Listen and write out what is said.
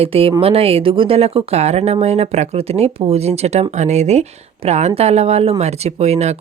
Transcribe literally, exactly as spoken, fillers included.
అయితే మన ఎదుగుదలకు కారణమైన ప్రకృతిని పూజించటం అనేది ప్రాంతాల వాళ్ళు మర్చిపోయినా.